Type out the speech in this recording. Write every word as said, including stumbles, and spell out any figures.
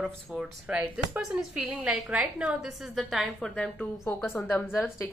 Of Swords, right? This person is feeling like right now this is the time for them to focus on themselves, taking